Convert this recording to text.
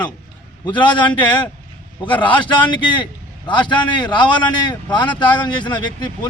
ముదిరాజు అంటే ఒక రాష్ట్రాన్ని రావాలని ప్రాణత్యాగం చేసిన వ్యక్తి.